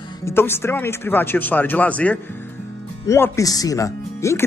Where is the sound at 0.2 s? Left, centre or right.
Centre.